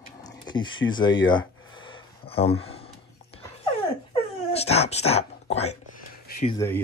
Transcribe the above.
She's a, stop, stop, quiet. She's a